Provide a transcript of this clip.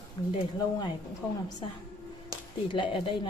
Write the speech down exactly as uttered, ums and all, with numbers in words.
Mình để lâu ngày cũng không làm sao. Tỷ lệ ở đây là.